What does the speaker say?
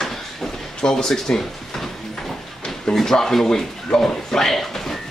12 or 16. Then we dropping the weight, lower, blam.